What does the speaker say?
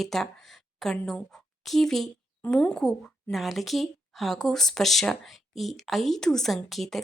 ಕಣ್ಣು, ಕಿವಿ, ಮೂಗು, ನಾಲಿಗೆ ಹಾಗೂ ಸ್ಪರ್ಶ, ಈ ಐದು ಸಂಕೇತ.